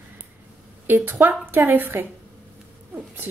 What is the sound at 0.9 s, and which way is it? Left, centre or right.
A woman's voice, right.